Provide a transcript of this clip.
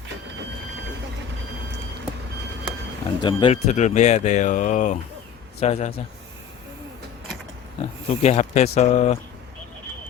안전벨트를 매야 돼요. 자, 자, 자. 두 개 합해서.